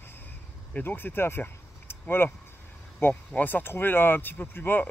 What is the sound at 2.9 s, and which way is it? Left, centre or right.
Speech, left.